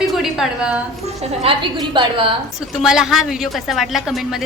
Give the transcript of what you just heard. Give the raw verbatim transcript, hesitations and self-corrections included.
Gudi Padwa. Happy Gudi Padwa. So तुम्हाला हा video कसा वाटला कमेंटमध्ये.